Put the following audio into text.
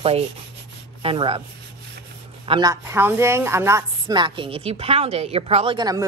Plate and rub. I'm not pounding, I'm not smacking. If you pound it, you're probably gonna move.